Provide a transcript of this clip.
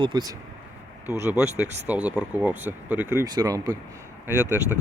Хлопець теж, бачите, як став, запаркувався, перекрив всі рампи. А я теж так.